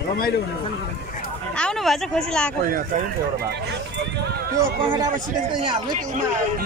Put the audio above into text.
रमाइलो हुनेछ। आउनु भएछ, खुसी लाग्यो। त्यो पखडामा सिधै सिधै यहाँ हाल्नु, त्योमा।